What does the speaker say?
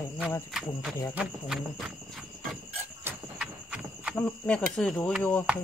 แม่ว่าสิปรุงปลาแดก มันปรุง แม่ก็ซื้อดูอยู่